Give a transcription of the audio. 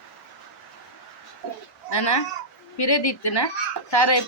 ನನ ಪಿರೆದಿತ್ತಿನ ತಾರಾಯಿ.